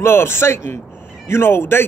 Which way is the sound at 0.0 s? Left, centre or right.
Left.